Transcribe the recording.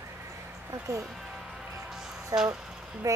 Okay. So, break.